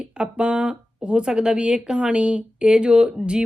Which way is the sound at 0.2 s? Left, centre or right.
Right.